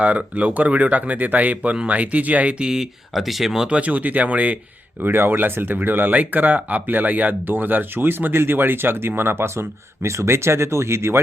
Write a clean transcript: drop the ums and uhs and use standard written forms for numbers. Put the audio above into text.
फार लवकर व्हिडिओ टाकण्यात येत आहे, पण माहिती जी आहे ती अतिशय महत्त्वाची होती. त्यामुळे व्हिडिओ आवडला असेल तर व्हिडिओला लाईक करा. आपल्याला या 2024मधील दिवाळीच्या अगदी मनापासून मी शुभेच्छा देतो. ही दिवाळी.